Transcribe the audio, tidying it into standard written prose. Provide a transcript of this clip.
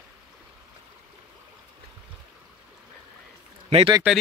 नहीं तो एक तरीका।